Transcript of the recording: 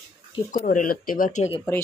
क्यूकर हो रहे लत्ते बाकी के प्रेस।